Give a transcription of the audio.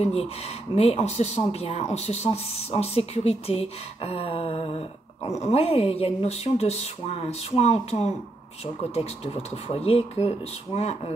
Mais on se sent bien, on se sent en sécurité. Ouais, il y a une notion de soin. Soin autant sur le contexte de votre foyer que soin.